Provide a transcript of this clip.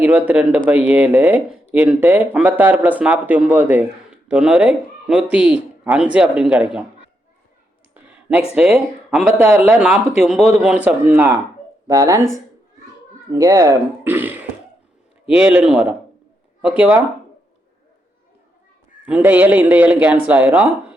22/7 into 56 plus 49 90, 105 அப்படின்னு கிடைக்கும். Next 56இல் 49 போணுச்சு அப்படின்னா பேலன்ஸ் இங்கே 7ன்னு வரும். ஓகேவா? இந்த 7 இந்த 7 கேன்சல் ஆயிரும்.